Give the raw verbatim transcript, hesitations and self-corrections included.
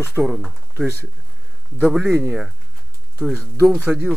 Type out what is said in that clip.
Сторону. То есть давление, то есть дом садился.